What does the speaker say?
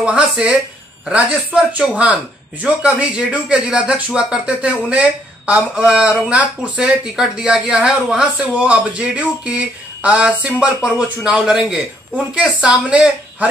वहां से राजेश्वर चौहान, जो कभी जेडीयू के जिलाध्यक्ष हुआ करते थे, उन्हें रघुनाथपुर से टिकट दिया गया है और वहां से वो अब जेडीयू की सिंबल पर वो चुनाव लड़ेंगे। उनके सामने।